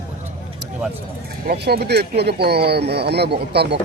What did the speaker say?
প্রতিবাদ সভা। ব্লক সভাপতি একটু আগে আমরা তার।